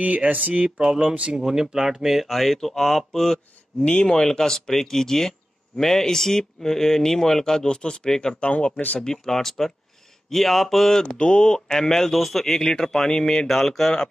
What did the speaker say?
ऐसी problem syngonium plant में आए तो आप नीम ऑयल का स्प्रे कीजिए। मैं इसी नीम ऑयल का दोस्तों स्प्रे करता हूं अपने सभी प्लांट्स पर। ये आप 2 ml दोस्तों 1 लीटर पानी में डालकर।